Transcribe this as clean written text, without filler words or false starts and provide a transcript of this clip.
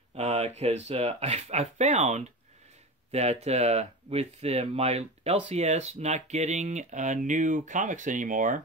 Because I found that with my LCS not getting new comics anymore,